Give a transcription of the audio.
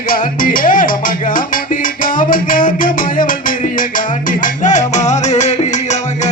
காண்டி மகாமுனி காவல் காக்க மயவல் பெரிய காண்டி மாதேவி அவங்க.